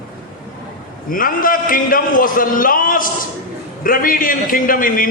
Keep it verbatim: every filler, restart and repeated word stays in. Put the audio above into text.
Nanda kingdom was the last Dravidian kingdom in India.